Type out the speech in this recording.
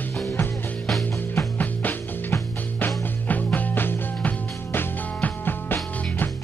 (no speech)